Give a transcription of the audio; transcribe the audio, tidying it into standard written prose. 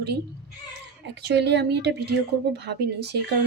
Actually আমি এটা video করব ভাবিনি, সেই কারণে।